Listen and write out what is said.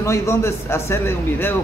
No hay dónde hacerle un video.